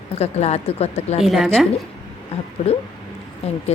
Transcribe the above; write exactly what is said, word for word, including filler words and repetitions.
ఒక క్లాత్, కొత్త క్లాత్ ఇలాగా. పరుచుకుని అప్పుడు వెంకటేశ్వర.